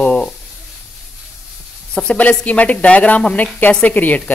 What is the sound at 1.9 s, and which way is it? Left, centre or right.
Speech, left.